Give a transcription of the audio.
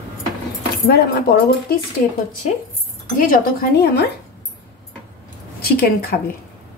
এবার আমার পরবর্তী স্টেপ হচ্ছে যে যতখানি আমার চিকেন খাবে।